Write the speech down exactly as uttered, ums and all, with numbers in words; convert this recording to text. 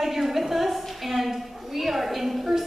You're with us, and we are in person.